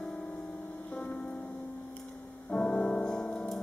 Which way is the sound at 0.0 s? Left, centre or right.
Centre.